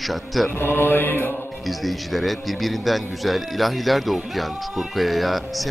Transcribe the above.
Yaşattı. İzleyicilere birbirinden güzel ilahiler de okuyan Çukurkaya'ya.